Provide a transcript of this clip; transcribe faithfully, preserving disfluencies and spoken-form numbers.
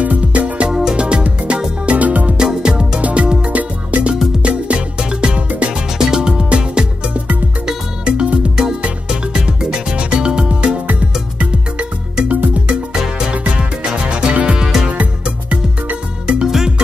(no speech)